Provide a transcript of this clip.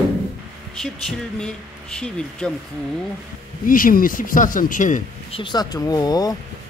17미 11.9, 20미 14.7, 14.5.